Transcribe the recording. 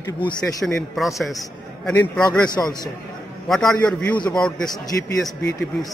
BTBoost session in process and in progress also. What are your views about this GPS BTBoost